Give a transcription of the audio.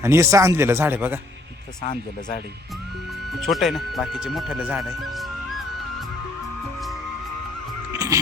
आणि हे सांधलेलं झाड आहे बघा, इथं सांधलेलं झाड आहे. छोटं आहे ना, बाकीचे मोठ्यालं झाड आहे.